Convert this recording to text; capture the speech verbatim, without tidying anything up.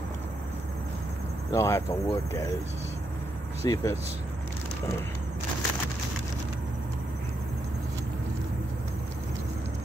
I'll have to look at it, see if it's.